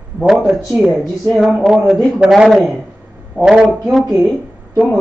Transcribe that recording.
बहुत अच्छी है, जिसे हम और अधिक बढ़ा रहे हैं। और क्योंकि तुम।